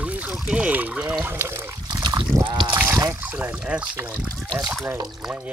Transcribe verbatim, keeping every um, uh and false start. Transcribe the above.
It's okay. Yeah. Wow. Excellent, excellent, excellent. Yeah, yeah.